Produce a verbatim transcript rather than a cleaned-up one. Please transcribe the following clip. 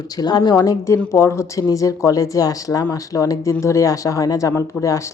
আমি অনেক দিন পর হচ্ছে নিজের কলেজে আসলাম। আসলে অনেক দিন ধরে আসা হয় না, জামালপুরে আসলাম।